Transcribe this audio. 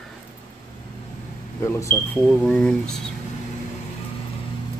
That looks like 4 rooms.